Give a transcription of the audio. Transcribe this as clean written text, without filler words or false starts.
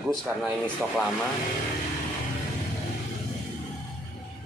Bagus karena ini stok lama.